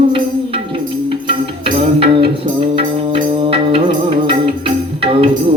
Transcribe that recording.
లంఘించు మనసా.